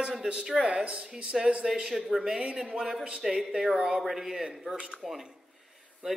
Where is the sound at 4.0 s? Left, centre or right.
Centre.